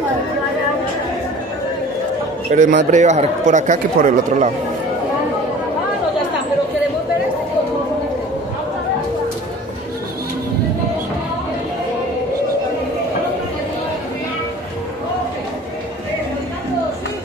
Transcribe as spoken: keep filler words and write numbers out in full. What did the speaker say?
Pero es más breve bajar por acá que por el otro lado. Ah, no, ya está, pero queremos ver este.